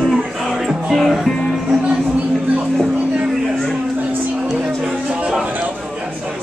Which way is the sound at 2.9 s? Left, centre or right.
Right.